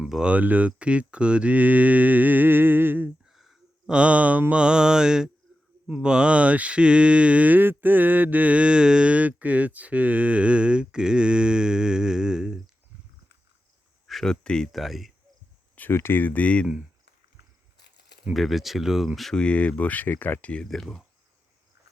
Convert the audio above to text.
বল কি করে আমায় বাঁশিতে ডেকেছে কে? সত্যিই তাই, ছুটির দিন ভেবেছিলুম শুয়ে বসে কাটিয়ে দেব।